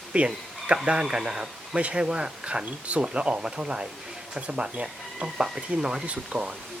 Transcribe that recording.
เปลี่ยนกลับด้านกันนะครับ ไม่ใช่ว่าขันสุดแล้วออกมาเท่าไหร่ การสะบัดเนี่ยต้องปรับไปที่น้อยที่สุดก่อน